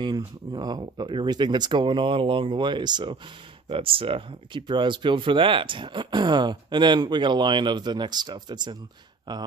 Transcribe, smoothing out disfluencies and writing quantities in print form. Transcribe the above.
You know, everything that's going on along the way. So that's keep your eyes peeled for that. And then we got a line of the next stuff that's in.